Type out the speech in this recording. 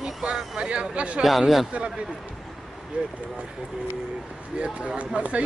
Qua, Maria, lascia Piano, piano.